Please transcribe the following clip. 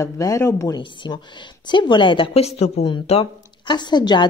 Davvero buonissimo. Se volete a questo punto assaggiate.